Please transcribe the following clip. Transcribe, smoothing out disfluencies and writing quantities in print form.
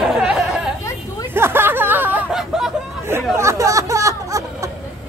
Just do it.